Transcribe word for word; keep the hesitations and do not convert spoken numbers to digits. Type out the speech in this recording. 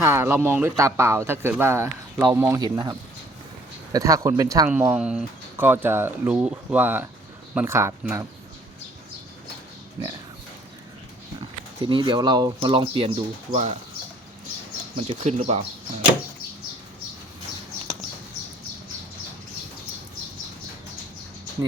ถ้าเรามองด้วยตาเปล่า ถ้าเกิดว่าเรามองเห็นนะครับ แต่ถ้าคนเป็นช่างมองก็จะรู้ว่ามันขาดนะครับ เนี่ย ทีนี้เดี๋ยวเรามาลองเปลี่ยนดูว่า มันจะขึ้นหรือเปล่า